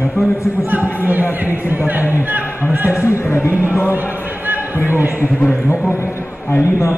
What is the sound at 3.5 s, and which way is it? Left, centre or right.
Speech, right.